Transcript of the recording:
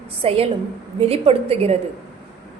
செயலும் வெளிப்படுத்துகிறது.